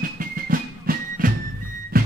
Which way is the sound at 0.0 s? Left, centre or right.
Right.